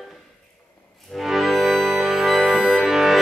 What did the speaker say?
(no speech)